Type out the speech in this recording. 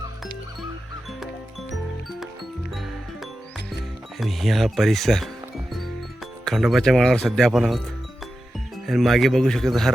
आणि ह्या परिसर खंडोबाच्या माळावर सध्या आपण आहोत आणि मागे बघू शकतो हा.